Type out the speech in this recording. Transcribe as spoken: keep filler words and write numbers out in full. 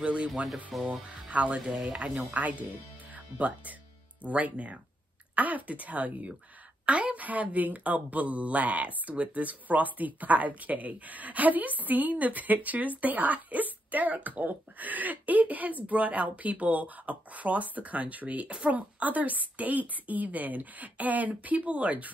Really wonderful holiday. I know I did. But right now, I have to tell you, I am having a blast with this Frosty five K. Have you seen the pictures? They are hysterical. It has brought out people across the country, from other states even, and people are